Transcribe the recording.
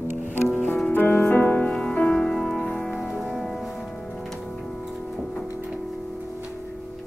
(no speech)